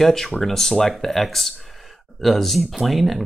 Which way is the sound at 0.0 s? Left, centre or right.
Centre.